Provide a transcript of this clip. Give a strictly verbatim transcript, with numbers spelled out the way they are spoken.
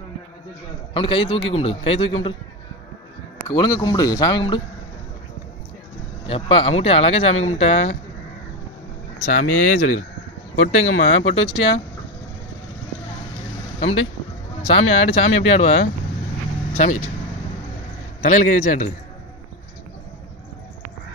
அப்படி கையை தூக்கி கும்பிடு, கையை தூக்கி கும்பிடு, ஒழுங்கா கும்பிடு, சாமி கும்பிடு. எப்பா அம்முட்டி அழகா சாமி கும்பிட்டா. சாமியே சொல்லிடு. பொட்டு எங்கம்மா? பொட்டு வச்சிட்டியா? அம்முட்டி சாமி ஆடு. சாமி எப்படி ஆடுவா? சாமி தலையில் கை வச்சு ஆடுரு.